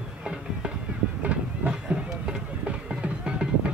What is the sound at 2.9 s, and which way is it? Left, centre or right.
Music, centre.